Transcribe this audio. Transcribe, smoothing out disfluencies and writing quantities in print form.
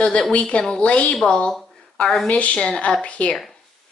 So that we can label our mission up here.